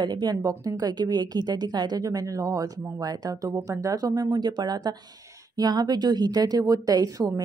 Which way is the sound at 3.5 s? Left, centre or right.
Right.